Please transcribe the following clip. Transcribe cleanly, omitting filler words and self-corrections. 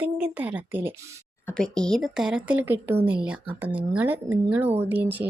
ഏതെങ്കിലും തരത്തിൽ, അപ്പോൾ ഏത് തരത്തിൽ കിട്ടുമെന്നില്ല. അപ്പം നിങ്ങൾ ഓതിയതിന് ശേഷം.